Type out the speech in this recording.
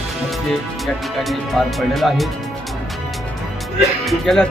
हस्ते या ठिकाणी पार पडलेला आहे. गेल्या